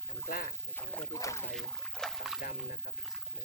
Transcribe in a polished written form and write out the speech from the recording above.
ไถกล้านะครับเพื่อที่จะไปปักดำนะครับนะ